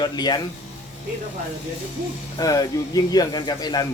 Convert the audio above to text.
อดเหรียญ นี่สะพานเรียนจะพูด เอออยู่เยื้องๆกันกับไอ้ร้าน